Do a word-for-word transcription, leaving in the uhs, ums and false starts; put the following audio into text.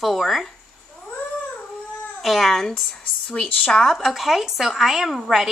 Four and Sweet Shop. Okay, so I am ready.